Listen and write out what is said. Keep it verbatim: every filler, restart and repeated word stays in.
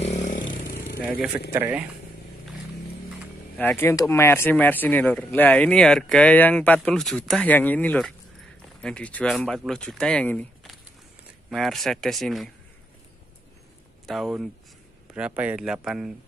Lagi Victor ya. Lagi untuk Mercy Mercy nih, lur. Lah, ini harga yang empat puluh juta yang ini, lur. Yang dijual empat puluh juta yang ini. Mercedes ini. Tahun berapa ya? delapan.